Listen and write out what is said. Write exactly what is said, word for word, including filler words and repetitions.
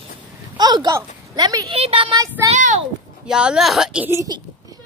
Oh, go. Let me eat by myself. Y'all love eat.